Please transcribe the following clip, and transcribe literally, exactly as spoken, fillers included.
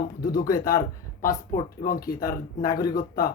দুদকে তার পাসপোর্ট এবং কি তার নাগরিকত্ব।